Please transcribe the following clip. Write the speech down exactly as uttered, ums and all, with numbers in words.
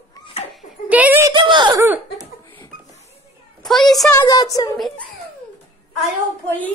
Delirdi bu. Polis aratın bir. Alo polis.